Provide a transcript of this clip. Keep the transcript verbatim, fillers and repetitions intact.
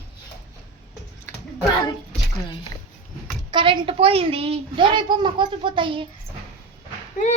Current పోయింది, దూరం అయిపోమ్మ, కోతులు పోతాయి.